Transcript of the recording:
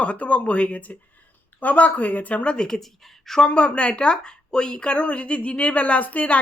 হতভম্ব হয়ে গেছে, অবাক হয়ে গেছে। আমরা দেখেছি, সম্ভব না এটা। ওই কারণ যদি দিনের বেলা আসতো, এর।